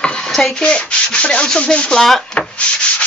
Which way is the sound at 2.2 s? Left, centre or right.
Left.